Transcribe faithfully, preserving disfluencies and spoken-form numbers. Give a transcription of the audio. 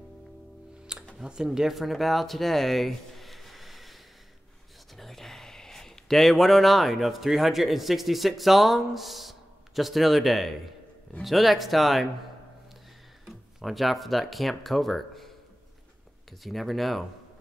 Nothing different about today. Just another day. Day one oh nine of three hundred sixty-six songs. Just another day. Until next time, watch out for that camp covert, 'cause you never know.